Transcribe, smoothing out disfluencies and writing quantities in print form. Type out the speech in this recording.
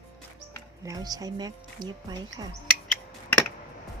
แล้วใช้แม็กเย็บไว้ค่ะ